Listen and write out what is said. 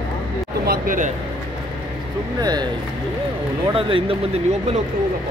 ಮಾತು ಬೇರೆ. ಸುಮ್ಮನೆ ನೋಡೋದ್ರೆ ಹಿಂದೆ ಮುಂದೆ ನೀವು ಒಬ್ಬನೇ ಹೋಗ್ತಾ ಹೋಗಪ್ಪ.